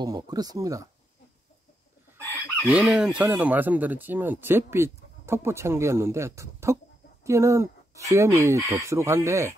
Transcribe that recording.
뭐 그렇습니다. 얘는 전에도 말씀드렸지만 잿빛 턱보챙개였는데 턱개는 수염이 덥수룩한데.